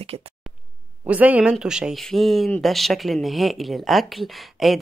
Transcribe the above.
كده. وزي ما أنتم شايفين ده الشكل النهائي للأكل. ادي.